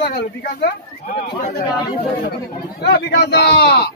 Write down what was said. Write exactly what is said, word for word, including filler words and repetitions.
বিকাশ দা, বিকাশ দা।